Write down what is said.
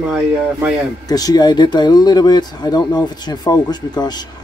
My amp. You can see I did a little bit, I don't know if it's in focus because